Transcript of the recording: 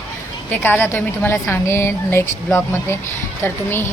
ते का जातो आहे मी तुम्हाला सांगेन नेक्स्ट ब्लॉगमध्ये. तर तुम्ही.